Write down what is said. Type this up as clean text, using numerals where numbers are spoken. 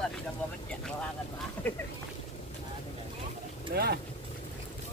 เนื้อ